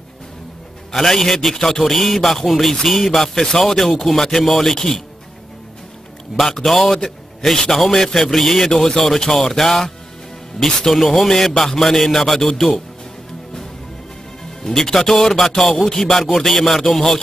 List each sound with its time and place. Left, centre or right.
0.9 s a man's voice: centre
6.6 s a man's voice: centre
14.6 s a man's voice: centre